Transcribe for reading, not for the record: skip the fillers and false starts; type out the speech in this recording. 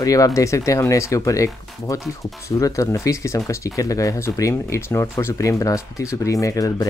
और ये आप देख सकते हैं हमने इसके ऊपर एक बहुत ही खूबसूरत और नफीस किस्म का स्टिकर लगाया है, Supreme, it's not for Supreme Banaspati. Supreme एक अदद।